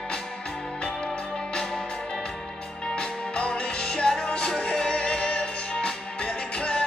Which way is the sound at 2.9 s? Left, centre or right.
Left.